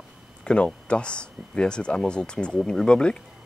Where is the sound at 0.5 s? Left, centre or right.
Centre.